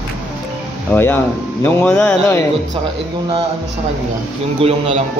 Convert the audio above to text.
Oh, yan. Nung una, ano eh. Naikot yung na ano sa kanya, yung gulong na lang po.